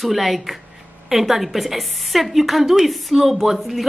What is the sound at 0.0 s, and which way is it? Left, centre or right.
A woman's voice, centre.